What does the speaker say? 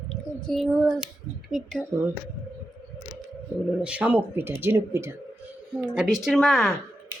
যেগুলো পিঠা। এগুলো হলো শামুক পিঠা, ঝিনুক পিঠা। হ্যাঁ, বৃষ্টির মা।